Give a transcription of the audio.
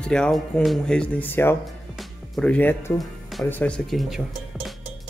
Industrial com residencial, projeto. Olha só isso aqui, gente, ó.